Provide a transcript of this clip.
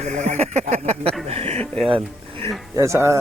Ayan. Yan sa.